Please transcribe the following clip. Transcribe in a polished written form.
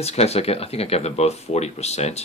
This case, I think I gave them both 40%.